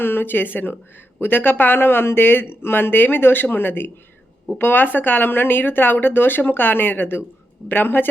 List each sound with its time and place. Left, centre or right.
0.0 s speech: left